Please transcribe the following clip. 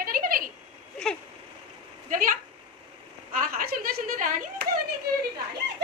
नहीं बनेगी, जल्दी आ। आहा, सुंदर सुंदर रानी। रानी।